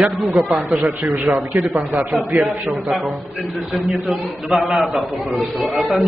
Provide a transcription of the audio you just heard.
Jak długo pan te rzeczy już robi? Kiedy pan zaczął pierwszą taką? Intensywnie to 2 lata po prostu, a tam.